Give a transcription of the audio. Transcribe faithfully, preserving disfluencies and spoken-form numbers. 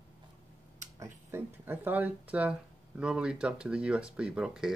I think, I thought it uh, normally dumped to the U S B, but okay,